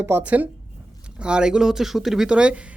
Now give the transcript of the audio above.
পাচ্ছেন। আর এগুলো হচ্ছে সুতির ভিতরে।